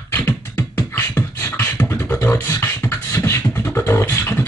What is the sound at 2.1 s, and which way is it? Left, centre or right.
Beatboxing, left.